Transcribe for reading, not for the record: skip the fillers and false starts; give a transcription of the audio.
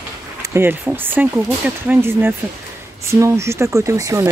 Et elles font 5,99 €. Sinon, juste à côté aussi, on a